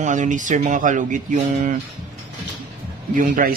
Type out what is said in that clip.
Ano ni sir mga kalugit, yung dry.